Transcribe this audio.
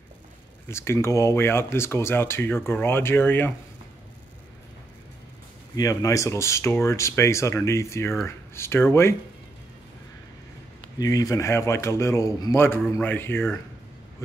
This can go all the way out. This goes out to your garage area. You have a nice little storage space underneath your stairway. You even have like a little mudroom right here.